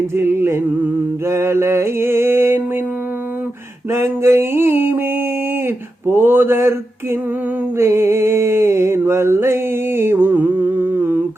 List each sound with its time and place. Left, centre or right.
0.2 s mantra: right
3.9 s mantra: right
5.6 s a sound: right
7.8 s mantra: right